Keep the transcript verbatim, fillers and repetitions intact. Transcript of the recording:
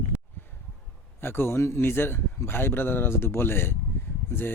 এখন নিজের ভাই ব্রাদাররা যদি বলে যে।